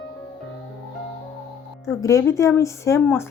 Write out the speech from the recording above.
তো গ্রেভিতে আমি সেম মশলা।